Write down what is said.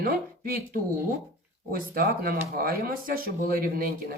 Під тулуб. Ось так намагаємося, щоб були рівненькі.